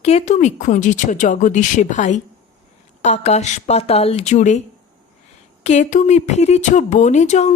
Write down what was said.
কে তুমি খুঁজিছ জগদীশে ভাই আকাশ পাতাল জুড়ে? কে তুমি ফিরিছ বনে?